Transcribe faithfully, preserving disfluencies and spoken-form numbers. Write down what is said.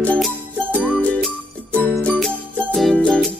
(no speech)